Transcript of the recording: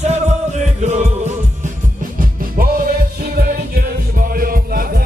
Czerwonych róż. Powiedz, czy będziesz moją.